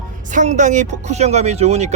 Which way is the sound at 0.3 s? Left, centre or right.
Right.